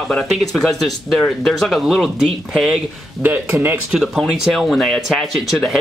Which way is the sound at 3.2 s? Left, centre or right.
Right.